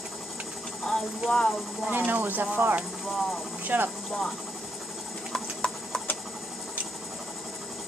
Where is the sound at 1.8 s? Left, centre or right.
Right.